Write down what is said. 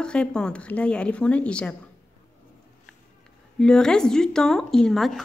Répondre. لا يعرفون الإجابة. Le reste du temps, il.